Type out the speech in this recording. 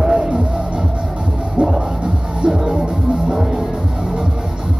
1, 2, 3.